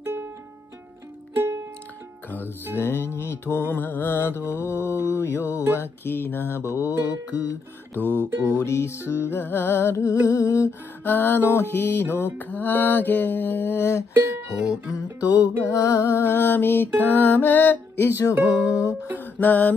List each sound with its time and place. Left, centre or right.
0.0 s music: right
1.4 s music: right
2.7 s mantra: left
4.4 s mantra: right
6.0 s mantra: left
6.6 s mantra: right
8.5 s music: left
11.1 s mantra: left
14.1 s speech: right
14.7 s mantra: centre
16.3 s mantra: left
18.3 s mantra: right
19.3 s mantra: left